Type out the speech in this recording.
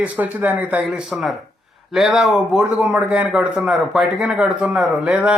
తీసుకొచ్చి దానికి తగిలిస్తున్నారు. లేదా ఓ బూడిద గుమ్మడికాయని కడుతున్నారు, పటికని కడుతున్నారు, లేదా